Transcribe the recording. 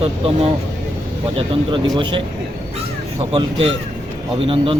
৭৫তম প্রজাতন্ত্র দিবসে সকলকে অভিনন্দন।